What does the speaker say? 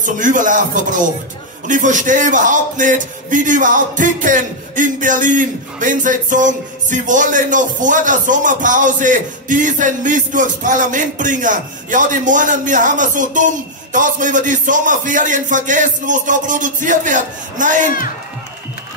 Zum Überlaufen gebracht. Und ich verstehe überhaupt nicht, wie die überhaupt ticken in Berlin, wenn sie jetzt sagen, sie wollen noch vor der Sommerpause diesen Mist durchs Parlament bringen. Ja, die meinen, wir haben so dumm, dass wir über die Sommerferien vergessen, was da produziert wird. Nein!